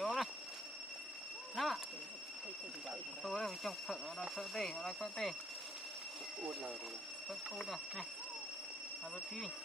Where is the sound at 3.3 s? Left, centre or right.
Centre.